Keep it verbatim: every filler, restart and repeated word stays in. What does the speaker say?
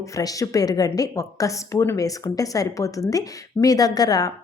Fresh పెరుగండి, ఒక్క spoon వేసుకుంటే సరిపోతుంది. మీ దగ్గర.